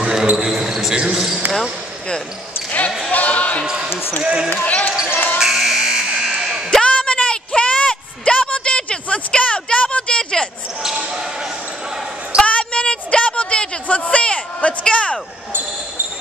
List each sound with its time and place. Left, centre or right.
0.0 s basketball bounce: centre
3.1 s basketball bounce: left
3.6 s speech: centre
3.9 s speech: left
4.2 s speech: centre
4.5 s speech: left
5.1 s buzzer: left
5.4 s fire alarm: centre
6.2 s a sound: centre
6.7 s a sound: centre
12.4 s a sound: left